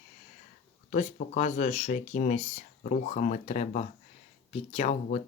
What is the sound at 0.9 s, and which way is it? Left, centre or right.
Speech, left.